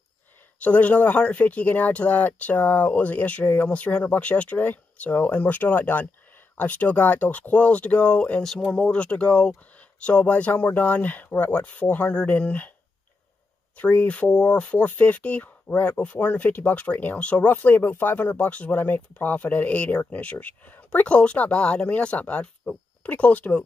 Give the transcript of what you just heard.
So there's another 150 you can add to that. What was it yesterday? Almost 300 bucks yesterday. So, and we're still not done. I've still got those coils to go and some more motors to go. So by the time we're done, we're at what, 403, 4, 450. We're at about 450 bucks right now. So roughly about 500 bucks is what I make for profit at 8 air conditioners. Pretty close, not bad. I mean, that's not bad. But pretty close to about